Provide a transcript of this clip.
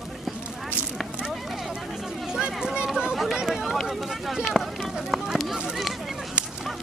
Той поне толкова големия огън осветява тук, да може.